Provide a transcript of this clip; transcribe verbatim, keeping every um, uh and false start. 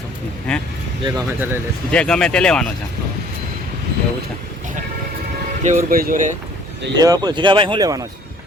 હે? જે ગમે તે લઈ લેશું. જે ગમે તે લેવાનો છે, એવું છે. કેવુરભાઈ જોડે. જેવા જીગાભાઈ, શું લેવાનો છે?